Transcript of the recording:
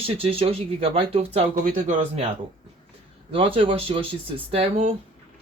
238 GB całkowitego rozmiaru. Zobaczę właściwości systemu.